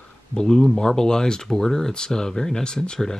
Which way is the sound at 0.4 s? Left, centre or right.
Centre.